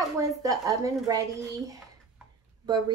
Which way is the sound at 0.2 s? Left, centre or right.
Centre.